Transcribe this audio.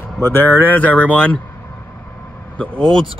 But there it is, everyone. The old school.